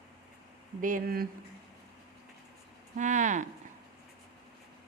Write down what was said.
เด่น 5